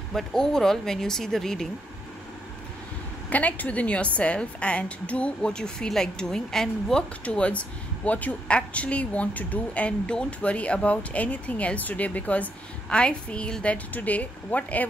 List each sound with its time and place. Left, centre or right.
0.1 s speech: centre
3.3 s a woman's voice: left; by 7.1 s centre
7.2 s a woman's voice: left